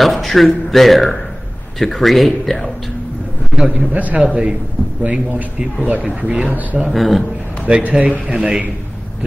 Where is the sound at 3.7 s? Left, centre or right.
Right.